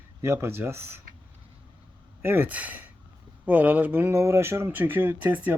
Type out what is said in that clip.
Yapacağız. Evet. Bu aralar bununla uğraşıyorum çünkü test.